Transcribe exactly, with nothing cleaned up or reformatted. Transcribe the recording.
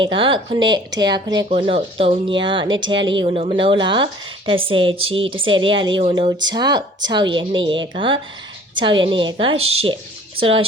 ကခုနှစ်ထဲကခုနှစ်ကိုနှုတ်သုညနှစ်ထဲကလေးကိုနှုတ်မနှုတ်လားတစ်ဆယ်ချီတစ်ဆယ်ထဲကလေးကိုနှုတ်ခြောက် ခြောက်ရဲ့နှစ်ရဲ့ကခြောက်ရဲ့နှစ်ရဲ့ကရှစ်ဆိုတော့။